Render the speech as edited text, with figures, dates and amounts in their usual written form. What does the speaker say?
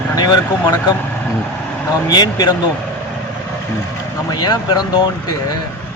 அனைவருக்கும் வணக்கம். நாம் ஏன் பிறந்தோம், நம்ம ஏன் பிறந்தோன்ட்டு.